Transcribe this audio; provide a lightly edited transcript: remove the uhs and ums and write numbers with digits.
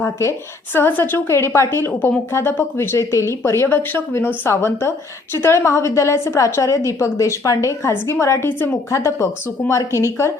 घाके, सहसचिव केडी पाटील, उपमुख्याध्यापक विजय तेली, पर्यवेक्षक विनोद सावंत, चितळे महाविद्यालयाचे प्राचार्य दीपक देशपांडे, खासगी मराठीचे मुख्याध्यापक सुकुमार किनीकर.